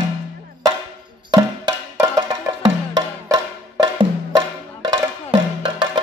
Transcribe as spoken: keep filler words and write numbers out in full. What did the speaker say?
(no speech)